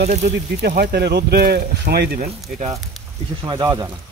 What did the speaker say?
আপনাদের যদি দিতে হয় তাহলে রোদ্রে সময় দিবেন, এটা ইসের সময় দেওয়া যায় না।